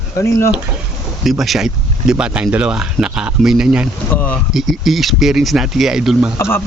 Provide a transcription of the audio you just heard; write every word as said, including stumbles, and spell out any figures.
Kanino? Di ba siya, di ba tayong dalawa, nakaamoy na niyan. Oo. I- i- I-experience natin kay Idol Mac. Aba,